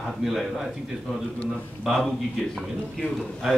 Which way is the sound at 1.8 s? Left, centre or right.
Centre.